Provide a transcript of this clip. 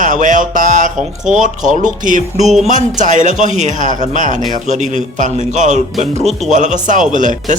แววตาของโค้ชของลูกทีมดูมั่นใจแล้วก็เฮฮากันมากนะครับส่วนอีกหนึ่งฝั่งหนึ่งก็มันรู้ตัวแล้วก็เศร้าไปเลยแต่